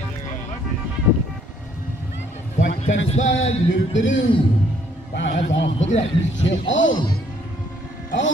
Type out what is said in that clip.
White Texas flag, do do do. Wow, that's awesome. Look at that. He's chill. Oh!